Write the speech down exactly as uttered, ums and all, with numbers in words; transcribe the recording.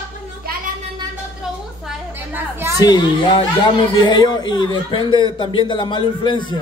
Ya le andan dando otro uso a ese volado. Sí, ya, ya me fijé yo y depende también de la mala influencia.